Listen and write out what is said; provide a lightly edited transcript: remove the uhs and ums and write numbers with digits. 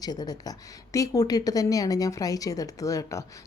ചെയ്തെടുക്കുക. തീ കൂട്ടിയിട്ട് തന്നെയാണ് ഞാൻ ഫ്രൈ ചെയ്തെടുത്തത് കേട്ടോ.